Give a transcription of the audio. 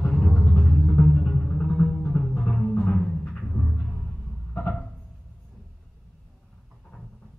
(no speech)